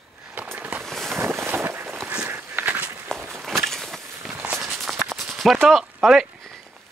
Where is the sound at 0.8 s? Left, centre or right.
Centre.